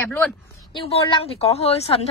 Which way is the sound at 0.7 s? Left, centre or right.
Left.